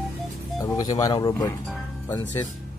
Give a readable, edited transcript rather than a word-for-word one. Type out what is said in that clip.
Sabi ko si Manong Robert, pansit.